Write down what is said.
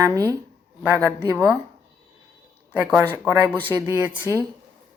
আমি বাগার দিব, তাই কড়াই বসিয়ে দিয়েছি।